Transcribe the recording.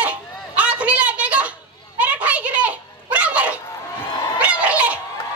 हाथ नहीं लगेगा। अरे ठाई गिरे बराबर बराबर ले।